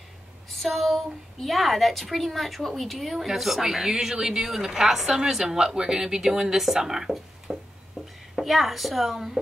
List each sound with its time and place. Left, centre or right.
0.5 s a woman's voice: centre
8.0 s a sound: centre
8.4 s a woman's voice: centre